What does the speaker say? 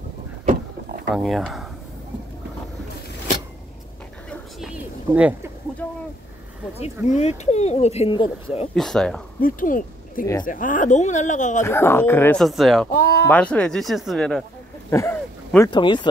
광이야. 근데 혹시 이거 네. 밑에 고정 뭐지? 물통으로 된 건 없어요? 있어요. 물통 된 거 예. 있어요? 아, 너무 날라가가지고. 아, 그랬었어요. 아. 말씀해 주셨으면은 물통 있어요.